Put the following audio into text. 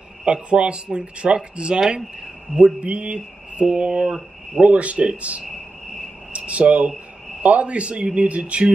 A Crosslink truck design would be for roller skates. So obviously you need to choose.